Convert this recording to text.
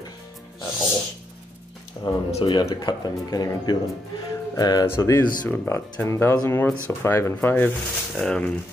at all. So you have to cut them, you can't even peel them. So these were about 10,000 worth, so 5 and 5.